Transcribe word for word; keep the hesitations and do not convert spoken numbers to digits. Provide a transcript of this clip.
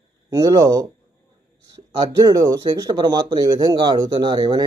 ఇందులో అర్జునుడు శ్రీకృష్ణ పరమాత్మని ఈ విధంగా అడుగుతున్నారు. ఏమని?